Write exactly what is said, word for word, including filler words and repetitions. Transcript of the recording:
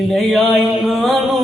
இணையாய் நானும்.